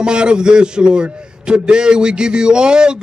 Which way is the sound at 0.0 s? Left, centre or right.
Right.